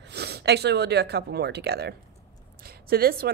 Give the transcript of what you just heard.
Actually, we'll do a couple more together. So this one